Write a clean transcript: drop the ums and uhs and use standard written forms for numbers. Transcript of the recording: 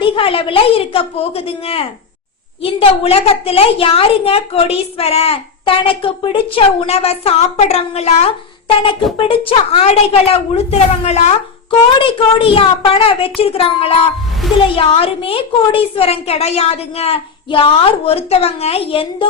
அதிக அளவுல இருக்க போகுதுங்க. இந்த உலகத்துல யாருங்க கோடீஸ்வரன்? தனக்கு பிடிச்ச உணவை சாப்பிடுறவங்களா? தனக்கு பிடிச்ச ஆடைகளை உடுத்துறவங்களா? கோடி கோடியா பணம் வச்சிருக்கிறவங்களா? இதுல யாருமே கோடீஸ்வரன் கிடையாதுங்க. யார் ஒருத்தவங்க எந்த